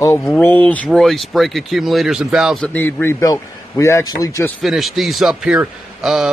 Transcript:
Of Rolls-Royce brake accumulators and valves that need rebuilt. We actually just finished these up here.